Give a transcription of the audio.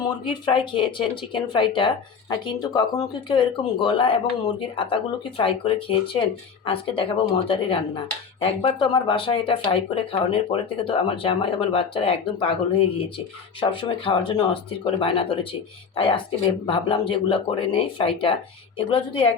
মুরগির ফ্রাই খেয়েছেন, চিকেন ফ্রাইটা, কিন্তু কখনো কি কেউ এরকম গলা এবং মুরগির আতাগুলো কি ফ্রাই করে খেয়েছেন? আজকে দেখাবো মজারই রান্না। একবার তো আমার বাসায় এটা ফ্রাই করে খাওয়ানোর পরে থেকে তো আমার জামাই, আমার বাচ্চারা একদম পাগল হয়ে গিয়েছে, সবসময় খাওয়ার জন্য অস্থির করে বায়না ধরেছে। তাই আজকে ভাবলাম যে এগুলো করে নেই ফ্রাইটা। এগুলো যদি